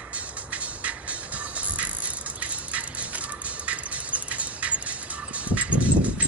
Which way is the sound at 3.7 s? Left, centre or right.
Right.